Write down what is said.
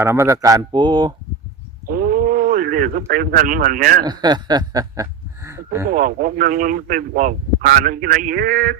นมัสการปู่ โอ้ย เลขก็ไปกันเหมือนเนี้ย มันก็บอก 61 มันไปออก 51 ที่ไหนอีก